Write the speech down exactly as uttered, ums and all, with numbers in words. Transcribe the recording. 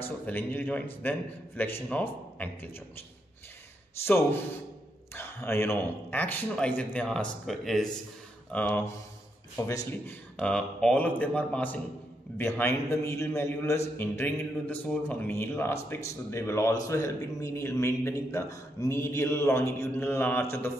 Phalangeal joints, then flexion of ankle joints. So, uh, you know, action wise, if they ask is, uh, obviously uh, all of them are passing behind the medial malleolus, entering into the sole from the medial aspect, so they will also help in medial, maintaining the medial longitudinal arch of the